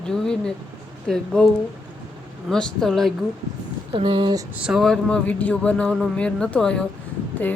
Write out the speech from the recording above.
જોઈને તે બહુ મસ્ત લાગ્યું અને સવારમાં વિડીયો બનાવવાનો મેળ નહોતો આવ્યો તે.